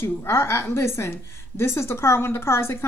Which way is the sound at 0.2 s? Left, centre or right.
Left.